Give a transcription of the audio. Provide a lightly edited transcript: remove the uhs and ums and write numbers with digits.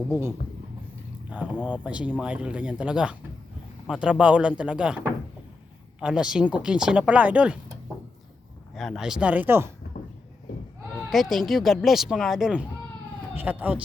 Bubong. Kung mapapansin nyo mga idol, ganyan talaga. Matrabaho lang talaga. Alas 5:15 na pala, idol. Ayan, ayos na rito. Okay, thank you. God bless mga idol. Shout out.